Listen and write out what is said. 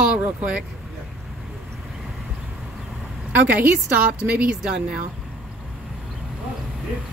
Call real quick. Okay, he stopped. Maybe he's done now.